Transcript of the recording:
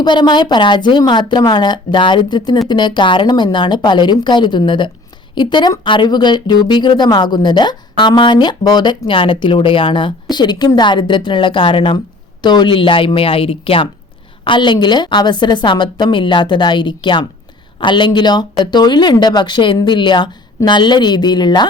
പരമായ പരാജയം മാത്രമാണ് ദാരിദ്ര്യത്തിന് കാരണമെന്നാണ് പലരും കരുതുന്നത്. ഇത്തരം അറിവുകൾ രൂപീകൃതമാകുന്നത് സാമാന്യ ബോധജ്ഞാനത്തിലൂടെയാണ്. ശരിക്കും ദാരിദ്ര്യത്തിനുള്ള കാരണം തൊഴിലില്ലായ്മയായിരിക്കാം, അല്ലെങ്കിൽ അവസര സമത്വം ഇല്ലാത്തതായിരിക്കാം, അല്ലെങ്കിലോ തൊഴിലുണ്ട് പക്ഷെ എന്തില്ല, നല്ല രീതിയിലുള്ള.